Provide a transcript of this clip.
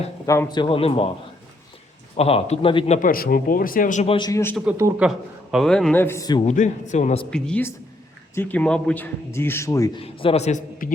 Там цього нема. Ага, тут навіть на першому поверсі я вже бачу, є штукатурка, але не всюди. Це у нас під'їзд, тільки, мабуть, дійшли. Зараз я підніму.